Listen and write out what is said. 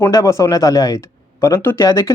कुंड्या बसवण्यात आल्या आहेत, परंतु त्यादेखील.